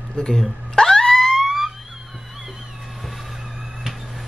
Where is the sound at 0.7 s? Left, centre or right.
Centre.